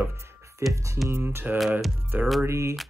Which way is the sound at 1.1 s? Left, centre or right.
Right.